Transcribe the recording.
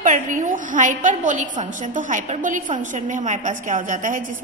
पढ़ रही हूँ हाइपरबोलिक फंक्शन। तो हाइपरबोलिक फंक्शन में हमारे पास क्या हो जाता है, जिसमें